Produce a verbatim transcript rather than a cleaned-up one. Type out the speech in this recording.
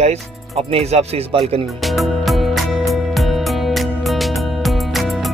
Guys अपने हिसाब से इस बालकनी में।